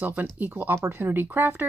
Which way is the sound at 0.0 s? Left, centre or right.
Right.